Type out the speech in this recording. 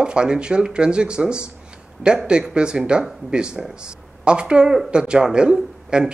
Financial transactions that take place in the business. After the journal entry,